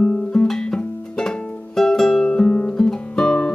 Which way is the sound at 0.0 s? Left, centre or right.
Centre.